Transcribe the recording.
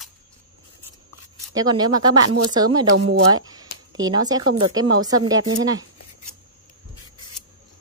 Thế còn nếu mà các bạn mua sớm ở đầu mùa ấy thì nó sẽ không được cái màu sâm đẹp như thế này.